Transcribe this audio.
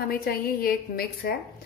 हमें चाहिए ये एक मिक्स है।